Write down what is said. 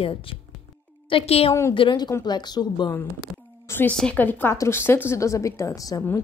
Esse aqui é um grande complexo urbano. Possui cerca de 412 habitantes, é muito.